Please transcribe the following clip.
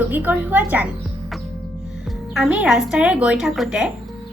ৰোগী কঢ়িওৱা যান। আমি ৰাস্তাৰে গৈ থাকোঁতে।